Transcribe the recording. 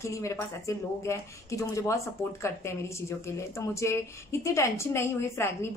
मेरे पास ऐसे लोग हैं कि जो मुझे बहुत सपोर्ट करते हैं मेरी चीज़ों के लिए, तो मुझे इतनी टेंशन नहीं हुई फ्रैंकली।